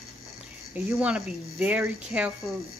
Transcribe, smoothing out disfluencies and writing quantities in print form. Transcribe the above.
And you want to be very careful.